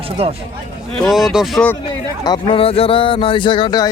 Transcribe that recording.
তো দর্শক, আপনারা যারা নারিশা ঘাটে।